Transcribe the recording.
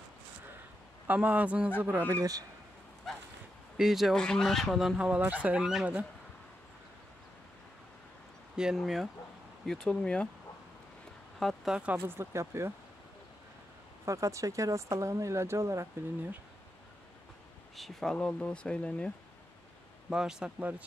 Ama ağzınızı vurabilir. İyice olgunlaşmadan, havalar serinlemeden yenmiyor, yutulmuyor. Hatta kabızlık yapıyor. Fakat şeker hastalığının ilacı olarak biliniyor. Şifalı olduğu söyleniyor. Bağırsaklar için.